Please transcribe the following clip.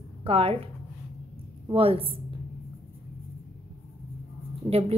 Called whorls.